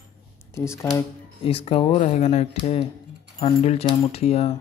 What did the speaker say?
तो इसका वो रहेगा ना एक ठे हैंडल चाहे मुठिया।